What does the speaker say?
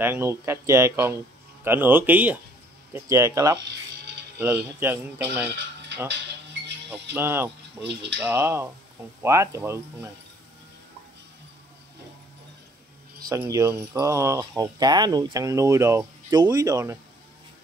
Đang nuôi cá trê con cỡ nửa ký à. Cá trê cá lóc lừ hết trơn trong này đó, đục đó không, bự bự đó, con quá trời bự con này. Sân vườn có hồ cá nuôi, chăn nuôi đồ, chuối đồ nè.